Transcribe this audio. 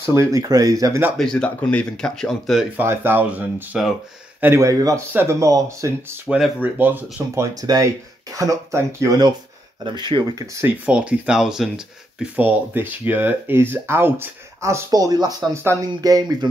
Absolutely crazy. I've been that busy that I couldn't even catch it on 35,000. So anyway, we've had 7 more since whenever it was at some point today. Cannot thank you enough. And I'm sure we can see 40,000 before this year is out. As for the Last Stand Standing game, we've done